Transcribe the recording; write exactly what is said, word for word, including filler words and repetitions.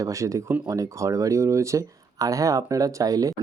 পাশে দেখুন অনেক ঘরবাড়িও রয়েছে। আর হ্যাঁ, আপনারা চাইলে।